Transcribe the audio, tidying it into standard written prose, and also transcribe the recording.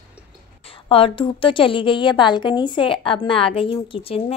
और धूप तो चली गई है बालकनी से, अब मैं आ गई हूँ किचन में।